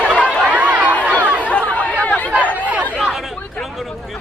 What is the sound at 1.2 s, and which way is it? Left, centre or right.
Chatter, right.